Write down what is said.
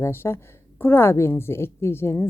Arkadaşlar kurabiyenizi ekleyeceğiniz.